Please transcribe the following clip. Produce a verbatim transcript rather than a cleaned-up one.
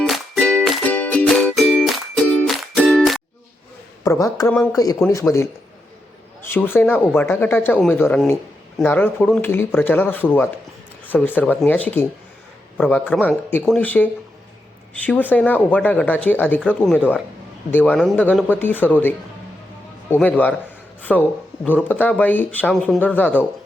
प्रभाग क्रमांक एकोणीसमधील शिवसेना उबाठा गटाच्या उमेदवारांनी नारळ फोडून केली प्रचाराला सुरुवात. सविस्तर बातमी अशी की, प्रभाग क्रमांक एकोणीसशे शिवसेना उबाठा गटाचे अधिकृत उमेदवार देवानंद गणपती सरोदे, उमेदवार सौ धुरपताबाई श्यामसुंदर जाधव.